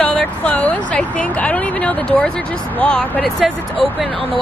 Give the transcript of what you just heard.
So they're closed, I think. I don't even know, the doors are just locked, but it says it's open on the